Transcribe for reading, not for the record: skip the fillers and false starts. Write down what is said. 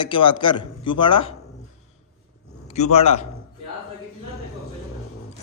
के बात कर, क्यों फाड़ा, क्यों फाड़ा? प्यास लगी थी ना तेरे को।